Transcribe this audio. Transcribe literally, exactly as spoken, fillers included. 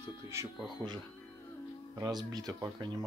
Что-то еще, похоже, разбито, пока не могу.